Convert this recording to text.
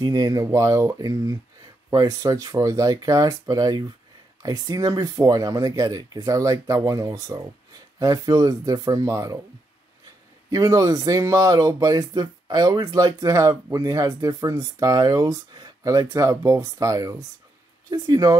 Seen it in a while in where I search for a diecast, but I seen them before and I'm gonna get it because I like that one also. And I feel it's a different model. Even though the same model, but I always like to have, when it has different styles, I like to have both styles. Just, you know,